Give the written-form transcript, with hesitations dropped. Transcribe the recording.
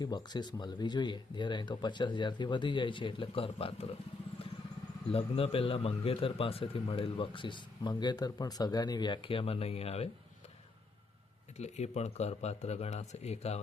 બક્ષિસ મળવી જોઈએ. જ્યારે અહીં તો 50,000થી વધી જાય છે એટલે કરપાત્ર. લગ્ન પહેલાં મંગેતર પાસેથી મળેલ બક્ષિસ, મંગેતર પણ સગાની વ્યાખ્યામાં નહીં આવે એટલે એ પણ કરપાત્ર ગણાશે. 51.